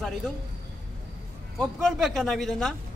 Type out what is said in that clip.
Sir, ಇದು ಒಪ್ಕೊಳ್ಬೇಕಾ ನಾವಿದನ್ನ?